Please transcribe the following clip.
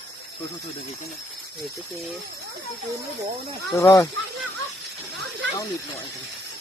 Thôi thôi thôi, đừng nghịch cái này. Cái mới bỏ này. Được rồi. Tao nịt gọi.